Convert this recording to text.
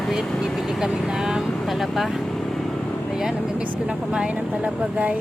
Wait, bibili kami ng talaba. Ayan, namimiss ko na kumain ng talaba, guys.